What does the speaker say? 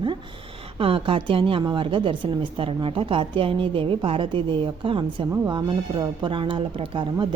కాత్యాయని అమ్మవారిగా దర్శనమిస్తారనమాట. కాత్యాయని దేవి పార్వతీదేవి యొక్క అంశము. వామన పురాణాల ప్రకారము.